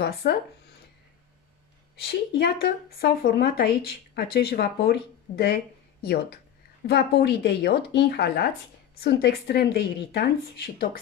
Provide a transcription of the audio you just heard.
Și iată, s-au format aici acești vapori de iod. Vaporii de iod inhalați sunt extrem de iritanți și toxici.